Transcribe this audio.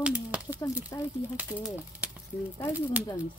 처음에 초창기 딸기 할 때 그 딸기 공장이.